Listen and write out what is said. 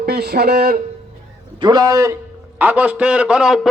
সালের জুলাই আগস্টের গণ।